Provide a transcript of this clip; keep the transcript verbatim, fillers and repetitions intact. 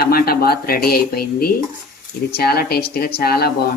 టమాటా bath ready అయిపోయింది. ఇది చాలా టేస్ట్గా చాలా బాగుంటుంది.